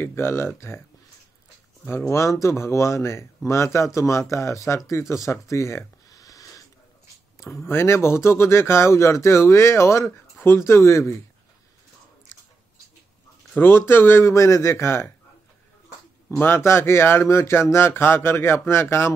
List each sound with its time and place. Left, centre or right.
0.0 s speech: left
1.9 s speech: left
5.3 s a sound: left
7.3 s speech: left
13.6 s speech: left
16.3 s speech: left